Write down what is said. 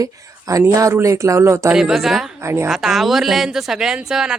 आणि आरूला एक लावला होता आम्ही गजरा. आणि आता आवरलं यांचं सगळ्यांचं आणि.